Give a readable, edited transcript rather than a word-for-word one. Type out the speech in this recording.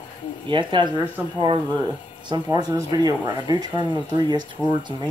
Yes, guys, there's some parts of this video where I do turn the 3DS towards me.